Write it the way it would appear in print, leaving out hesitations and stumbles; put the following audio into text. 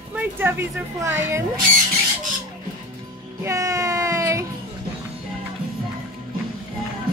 My dovies are flying. Yay!